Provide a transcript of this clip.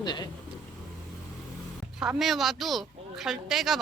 네. 밤에 와도 갈 데가.